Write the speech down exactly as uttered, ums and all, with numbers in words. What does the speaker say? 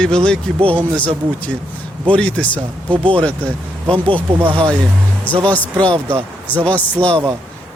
Великі, Богом не забуті. Борітеся, поборете, вам Бог помагає. За вас правда, за вас слава.